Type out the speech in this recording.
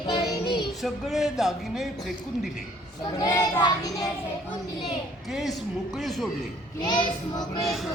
सगळे दागिने फेकून दिले. सगळे दागिने फेकून दिले. केस मोकळे सोडले. केस मोकळे.